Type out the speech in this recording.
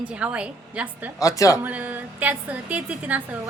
हवा आहे जास्त. त्यामुळं तेच येतील असं.